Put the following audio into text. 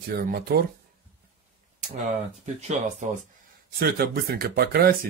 Мотор. Теперь что осталось? Все это быстренько покрасить.